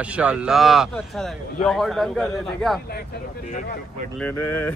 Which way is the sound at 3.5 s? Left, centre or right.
Left.